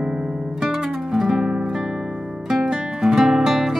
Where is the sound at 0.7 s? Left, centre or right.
Centre.